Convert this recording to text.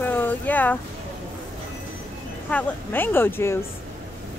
So yeah, mango juice.